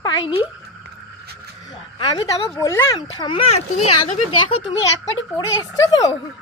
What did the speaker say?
পাইনি। আমি তারপর বললাম, ঠাম্মা তুমি আদবে দেখো, তুমি এক পাটি পরে এসছো তো।